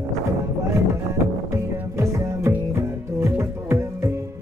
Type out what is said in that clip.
A bailar y yo empecé a mirar tu cuerpo en mí.